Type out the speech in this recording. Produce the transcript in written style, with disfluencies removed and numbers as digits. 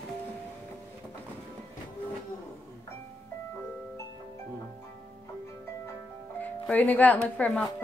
We're gonna go out and look for a